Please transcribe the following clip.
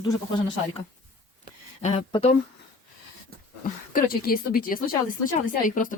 Дуже похожа на шарика. Потом, короче, якісь события случались, случались, я їх просто.